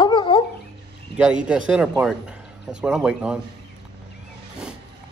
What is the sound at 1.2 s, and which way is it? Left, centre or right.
Speech, centre.